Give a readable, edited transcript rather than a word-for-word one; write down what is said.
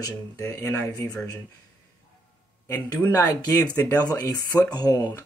The NIV version. And do not give the devil a foothold.